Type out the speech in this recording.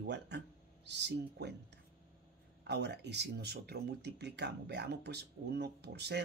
Igual a 50. Ahora, y si nosotros multiplicamos, veamos pues 1 por 0.